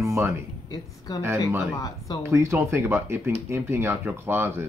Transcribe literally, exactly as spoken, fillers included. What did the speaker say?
Money. It's gonna take And money. a lot. So please don't think about emptying, emptying out your closet.